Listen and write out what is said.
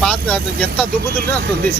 ఎంత దుమ్ము దుమ్ము అంత ఉంది.